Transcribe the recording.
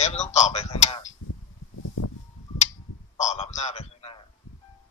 มันต้องต่อไปข้างหน้า ต่อล้ำหน้าไปข้างหน้า